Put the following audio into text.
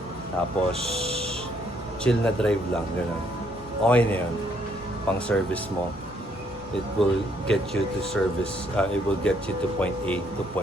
Tapos, chill na drive lang, gano'n. Okay na yun. Pang service mo. It will get you to service, it will get you to point A to point.